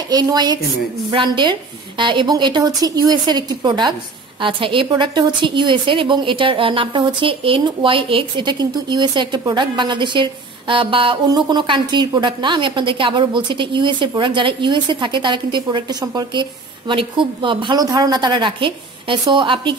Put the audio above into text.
NYX ব্র্যান্ডের এবং এটা হচ্ছে ইউএস এর একটি প্রোডাক্ট। আচ্ছা, এই প্রোডাক্টটা হচ্ছে ইউএস এর এবং এটার নামটা হচ্ছে NYX। এটা কিন্তু ইউএস এর একটা প্রোডাক্ট, বাংলাদেশের বা অন্য কোনো কান্ট্রির প্রোডাক্ট না। আমি আপনাদেরকে আবারও বলছি, এটা ইউএস এর প্রোডাক্ট। যারা ইউএসএ থাকে তারা কিন্তু এই প্রোডাক্টটা সম্পর্কে মানে খুব ভালো ধারণা তারা রাখে। সো আপনি